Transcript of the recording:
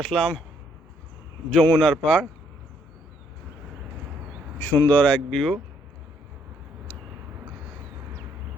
আসলাম যমুনার পাড়, সুন্দর এক ভিউ।